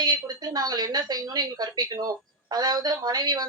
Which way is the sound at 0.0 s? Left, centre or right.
Right.